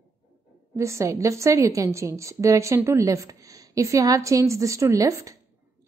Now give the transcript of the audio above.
This side, left side you can change direction to left. If you have changed this to left,